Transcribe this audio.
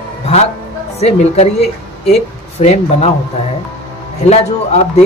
भाग से मिलकर ये एक फ्रेम बना होता है। पहला जो आप देख।